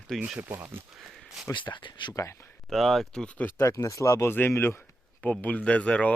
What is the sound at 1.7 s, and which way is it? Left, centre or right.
Speech, left.